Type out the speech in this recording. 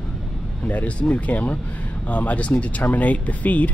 And that is the new camera. I just need to terminate the feed.